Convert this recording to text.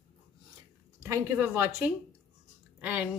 Thank you for watching and